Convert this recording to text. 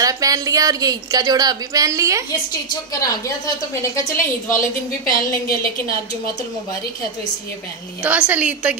पहन लिया और ये ईद का जोड़ा अभी पहन लिया। ये स्टिच होकर आ गया था तो मैंने कहा चले ईद वाले दिन भी पहन लेंगे, लेकिन आज जुमातुल मुबारक है तो इसलिए पहन लिया। तो असल ईद तो।